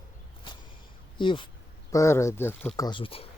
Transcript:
І вперед, як то кажуть.